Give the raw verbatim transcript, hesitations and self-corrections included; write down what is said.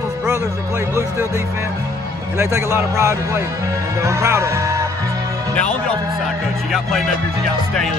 Brothers that play blue steel defense, and they take a lot of pride in playing, and uh, I'm proud of them. Now, on the offensive side, Coach, you got playmakers, you got Staley.